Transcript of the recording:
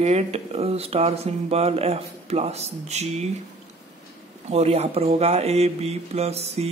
Get star symbol F plus G और यहाँ पर होगा A B plus C.